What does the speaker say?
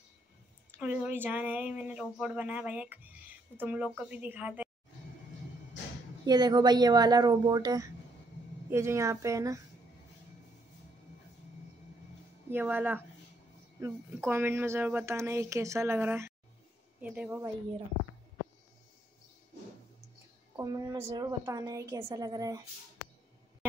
अभी थोड़ी जान है, मैंने रोबोट बनाया भाई एक, तुम लोग को भी दिखाते हैं। ये देखो भाई, ये वाला रोबोट है, ये जो यहाँ पे है ना, ये वाला। कमेंट में ज़रूर बताना ये कैसा लग रहा है। ये देखो भाई, ये रहा, कमेंट में ज़रूर बताना है कैसा लग रहा है।